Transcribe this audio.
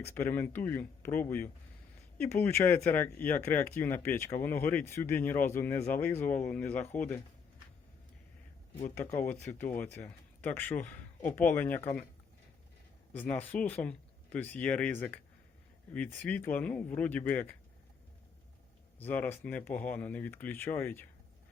Експериментую, пробую. І виходить як реактивна печка. Воно горить, сюди ні разу не зализувало, не заходить. От така от ситуація. Так що опалення з насосом, тобто є ризик від світла. Ну, вроді би як зараз непогано, не відключають.